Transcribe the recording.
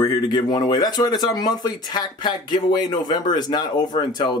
We're here to give one away. That's right, it's our monthly TacPack giveaway. November is not over until